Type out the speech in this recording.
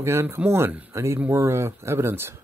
Again, come on. I need more evidence.